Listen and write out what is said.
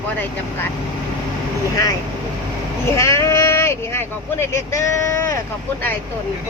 บ่ได้จำกัด ดีให้ ดีให้ ดีให้ ขอบคุณไอ้เล็กเด้อ ขอบคุณไอ้ต้น